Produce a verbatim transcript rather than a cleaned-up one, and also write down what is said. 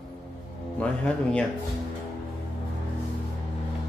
Mới hết luôn nha.